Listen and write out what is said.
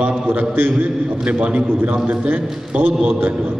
बात को रखते हुए अपने वाणी को विराम देते हैं। बहुत बहुत धन्यवाद।